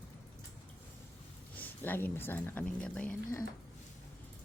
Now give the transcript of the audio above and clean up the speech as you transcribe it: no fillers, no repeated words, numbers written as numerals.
Lagi mo sana kaming gabayan, ha?